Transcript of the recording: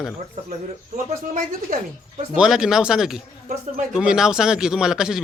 व्हॉट्सअपला व्हिडिओ तुम्हाला पर्सनल माहिती देतो की आम्ही? बोला की, नाव सांगा की. पर्सनल माहिती. तुम्ही नाव सांगा की, तुम्हाला कशाची.